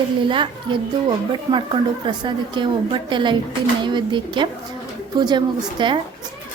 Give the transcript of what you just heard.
ಇರಲಿಲ್ಲ. ಎದ್ದು ಒಬ್ಬಟ್ಟು ಮಾಡಿಕೊಂಡು ಪ್ರಸಾದಕ್ಕೆ ಒಬ್ಬಟ್ಟೆಲ್ಲ ಇಟ್ಟು ನೈವೇದ್ಯಕ್ಕೆ ಪೂಜೆ ಮುಗಿಸ್ದೆ.